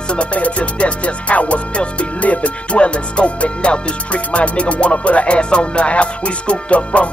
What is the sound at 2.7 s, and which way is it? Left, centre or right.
Music, left.